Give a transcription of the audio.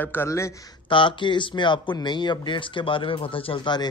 कर लें ताकि इसमें आपको नई अपडेट्स के बारे में पता चलता रहे।